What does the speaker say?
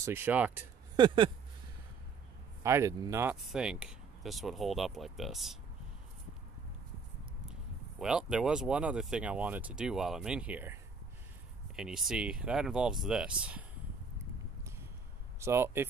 Shocked. I did not think this would hold up like this. Well, there was one other thing I wanted to do while I'm in here. And you see, that involves this. So if